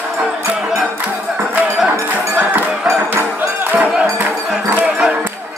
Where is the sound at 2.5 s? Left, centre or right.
Right.